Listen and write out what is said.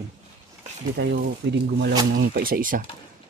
Hindi tayo pwedeng gumalaw ng paisa-isa.